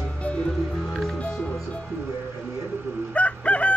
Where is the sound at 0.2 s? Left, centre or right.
Left.